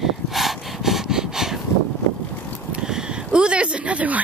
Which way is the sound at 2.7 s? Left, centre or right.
Centre.